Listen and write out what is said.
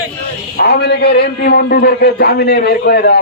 আওয়ামী লীগের এমপি মন্ত্রীদেরকে জামিনে বের করে দেওয়া।